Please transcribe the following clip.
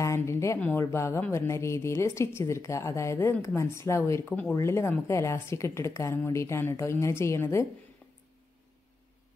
പാൻറ്റിന്റെ മോൾ ഭാഗം വരുന്ന രീതിയിൽ സ്റ്റിച്ച് ചെയ്തെടുക്കുക. അതായത് നിങ്ങൾക്ക് മനസ്സിലാവുമായിരിക്കും, ഉള്ളിൽ നമുക്ക് എലാസ്റ്റിക് ഇട്ടെടുക്കാനും വേണ്ടിയിട്ടാണ് കേട്ടോ ഇങ്ങനെ ചെയ്യണത്.